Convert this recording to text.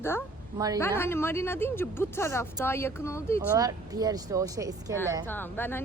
Marina. Ben hani marina deyince bu taraf daha yakın olduğu için. Oralar pier işte, o şey iskele. Ha, tamam. Ben hani